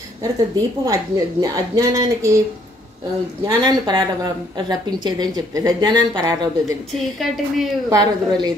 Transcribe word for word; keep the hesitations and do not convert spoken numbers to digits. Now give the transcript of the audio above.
తర్వాత దీపం అజ్ఞ అజ్ఞానానికి జ్ఞానాన్ని పరార రప్పించేది అని చెప్పేది, అజ్ఞానాన్ని పరారోదేది, చీకటిని పారద్రోలేదు.